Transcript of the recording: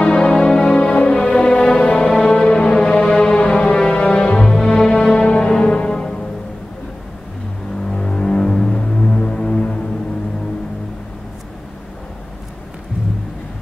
(no speech)